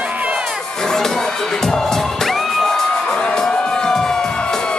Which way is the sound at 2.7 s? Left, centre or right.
Left.